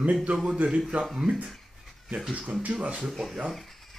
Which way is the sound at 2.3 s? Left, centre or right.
Right.